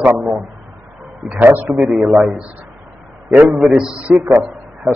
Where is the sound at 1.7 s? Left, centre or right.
Centre.